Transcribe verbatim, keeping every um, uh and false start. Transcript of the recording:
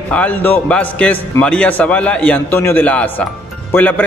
Aldo Vázquez, María Zavala y Antonio de la Haza. Pues la